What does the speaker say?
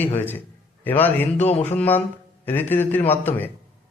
হয়েছে। এবার হিন্দু ও মুসলমান রীতিনীতির মাধ্যমে।